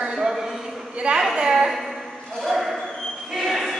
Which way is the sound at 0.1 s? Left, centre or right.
Centre.